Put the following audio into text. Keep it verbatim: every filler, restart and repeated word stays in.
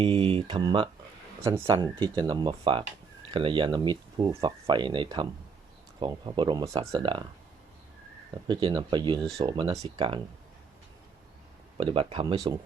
มีธรรมะ สั้นๆที่จะนำมาฝากกัลยาณมิตรผู้ฝักใฝ่ในธรรม ของพระบรมศาสดา เพื่อจะนำไปโยนิโสมนสิการ ปฏิบัติธรรมให้สม